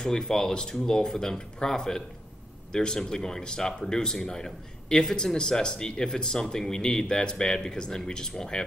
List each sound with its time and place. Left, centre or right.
0.0 s speech: centre